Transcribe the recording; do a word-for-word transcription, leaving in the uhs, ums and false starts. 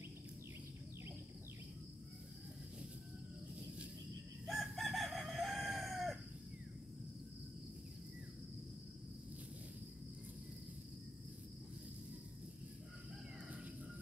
(no speech)